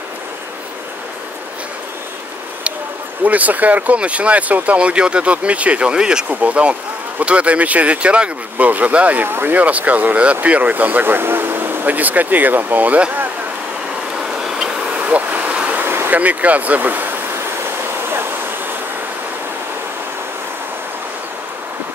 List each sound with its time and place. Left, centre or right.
3.3 s speech: right
9.3 s speech: right
9.6 s speech: right
14.1 s vehicle: centre
15.0 s a sound: right
15.7 s a sound: right
16.1 s speech: right